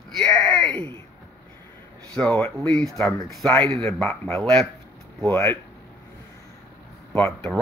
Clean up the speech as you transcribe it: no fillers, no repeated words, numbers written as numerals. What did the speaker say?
Yay! So at least I'm excited about my left foot, but the